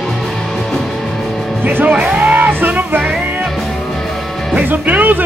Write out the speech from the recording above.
Get your ass in the van. Pay some dues.